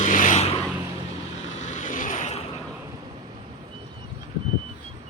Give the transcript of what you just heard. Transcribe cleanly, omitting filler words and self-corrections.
(no speech)